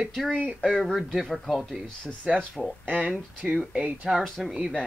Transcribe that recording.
Victory over difficulties, successful end to a tiresome event.